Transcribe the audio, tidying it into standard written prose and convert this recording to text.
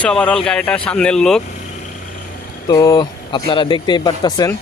Overall গাড়িটার সামনের look তো আপনারা দেখতেই পারতেছেন।